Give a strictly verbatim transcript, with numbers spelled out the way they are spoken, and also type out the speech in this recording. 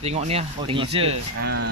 Tengok ni lah. Oh, tengok teaser. Ha.